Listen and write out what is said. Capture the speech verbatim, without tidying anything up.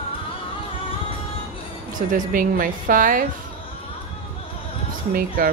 So this being my five, let's make our